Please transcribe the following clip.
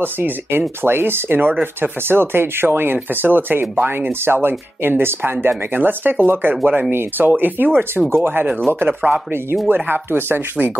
Policies in place in order to facilitate showing and facilitate buying and selling in this pandemic. And let's take a look at what I mean. So if you were to go ahead and look at a property, you would have to essentially